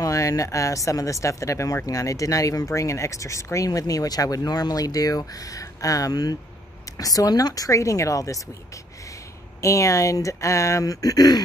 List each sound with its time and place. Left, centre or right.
0.0 s speech: left
9.6 s speech: left